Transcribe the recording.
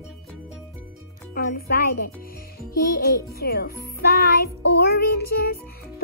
On Friday, he ate through 5 oranges.